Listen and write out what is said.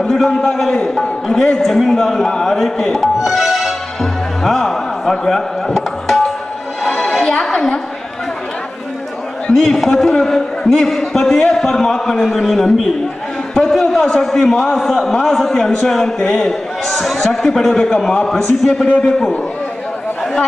ಹೊಂದಿಡುವಂತಾಗಲಿ. ಇದೇ ಜಮೀನ್ದಾರನ ಆರೈಕೆ. ಹಾ ಭಾಗ್ಯ. ಯಾಕಣ್ಣ? ನೀ ಪತಿಯೇ ಪರಮಾತ್ಮನೆಂದು ನೀ ನಂಬಿ ಪತಿವ್ರತ ಶಕ್ತಿ ಮಹಾಸತಿ ಅನುಶಯದಂತೆ ಶಕ್ತಿ ಪಡೆಯಬೇಕಮ್ಮ, ಪ್ರಸಿದ್ಧಿಯೇ ಪಡೆಯಬೇಕು.